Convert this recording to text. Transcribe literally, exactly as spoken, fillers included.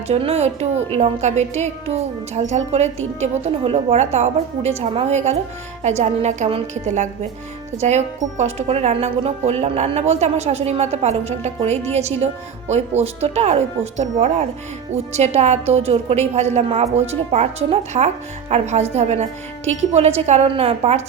জন্য একটু লঙ্কা বেটে একটু ঝাল ঝাল করে তিনটে মতন হলো বড়া, তাও আবার পুড়ে ঝামা হয়ে গেল। আর জানি না কেমন খেতে লাগবে। তো যাই হোক, খুব কষ্ট করে রান্নাগুলো করলাম। রান্না বলতে আমার শাশুড়ি মা তো পালং শাকটা করেই দিয়েছিল, ওই পোস্তটা আর ওই পোস্তর বড়া আর উচ্ছেটা তো জোর করেই ভাজলাম। মা বলছিল পারছো না থাক, আর ভাজতে হবে না। ঠিকই বলেছে, কারণ পারছি।